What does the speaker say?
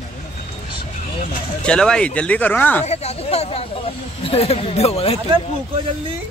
चलो भाई जल्दी करो ना। अबे फूको जल्दी।